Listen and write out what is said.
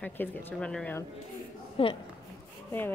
Our kids get to run around.